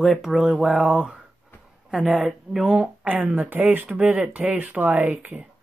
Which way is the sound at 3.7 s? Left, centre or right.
Right.